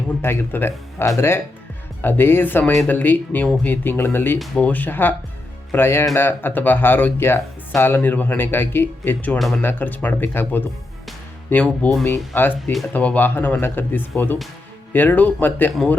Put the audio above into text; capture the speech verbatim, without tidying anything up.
ಉಂಟಾಗಿರ್ತದೆ. ಆದರೆ ಅದೇ ಸಮಯದಲ್ಲಿ ನೀವು ಈ ತಿಂಗಳಿನಲ್ಲಿ ಬಹುಶಃ ಪ್ರಯಾಣ ಅಥವಾ ಆರೋಗ್ಯ, ಸಾಲ ನಿರ್ವಹಣೆಗಾಗಿ ಹೆಚ್ಚು ಹಣವನ್ನು ಖರ್ಚು ಮಾಡಬೇಕಾಗ್ಬೋದು. ನೀವು ಭೂಮಿ, ಆಸ್ತಿ ಅಥವಾ ವಾಹನವನ್ನು ಖರೀದಿಸ್ಬೋದು. ಎರಡು ಮತ್ತು ಮೂರ.